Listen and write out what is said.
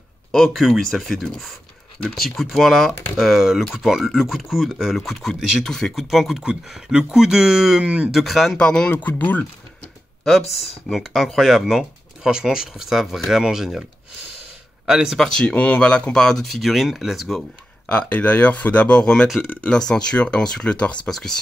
Oh que oui, ça le fait de ouf. Le petit coup de poing là, le coup de poing, le coup de coude, le coup de coude, j'ai tout fait, coup de poing, coup de coude. Le coup de crâne, pardon, le coup de boule. Hops, donc incroyable, non? Franchement, je trouve ça vraiment génial. Allez, c'est parti, on va la comparer à d'autres figurines, let's go. Ah, et d'ailleurs, faut d'abord remettre la ceinture et ensuite le torse, parce que